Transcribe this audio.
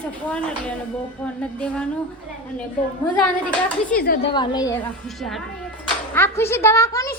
Phone એટલે એને બહુ ફોન નથી દેવાનો અને બહુ મજા નથી. કે ખુશી જો દવા લઈ આવ્યા ખુશી હાટુ. આ ખુશી દવા કોની?